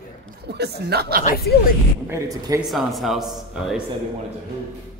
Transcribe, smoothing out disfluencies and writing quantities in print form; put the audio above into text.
No, it's not. I feel it. We made it to Kayson's house. They said they wanted to hoop.